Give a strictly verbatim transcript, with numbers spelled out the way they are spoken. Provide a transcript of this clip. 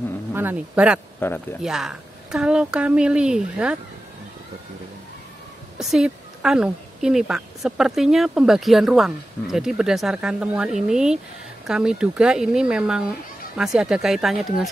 Mana nih? Barat. Barat ya. Ya. Kalau kami lihat si anu ini, Pak, sepertinya pembagian ruang. Hmm. Jadi berdasarkan temuan ini kami duga ini memang masih ada kaitannya dengan.